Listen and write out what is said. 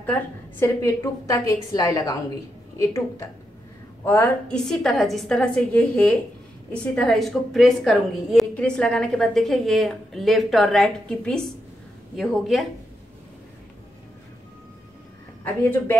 कर सिर्फ ये टुक तक एक सिलाई लगाऊंगी, ये टुक तक। और इसी तरह जिस तरह से ये है इसी तरह इसको प्रेस करूंगी। ये प्रेस लगाने के बाद देखिए ये लेफ्ट और राइट की पीस ये हो गया। अब ये जो बैक।